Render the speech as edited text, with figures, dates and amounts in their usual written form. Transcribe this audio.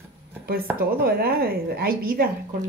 Pues todo, ¿verdad? Hay vida con